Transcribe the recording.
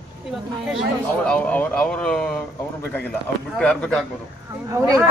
ಅವರು ಬೇಕಾಗಿಲ್ಲ, ಅವ್ರು ಬಿಟ್ಟು ಯಾರು ಬೇಕಾಗ್ಬೋದು.